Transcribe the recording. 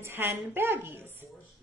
10 baggies.